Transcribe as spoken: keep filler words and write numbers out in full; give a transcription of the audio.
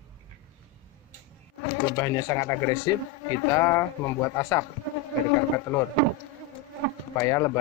Lebahnya sangat agresif, kita membuat asap dari karpet telur supaya lebah.